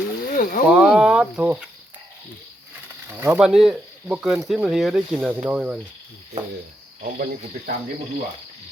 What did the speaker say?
ป๊าดโถ เอาบัดนี้บ่เกิน 10 นาทีก็ได้กินแล้วพี่น้องเอ้ยบัดนี้ เออ เอาบัดนี้กูไปตำเดี๋ยวบ่ฮู้ว่า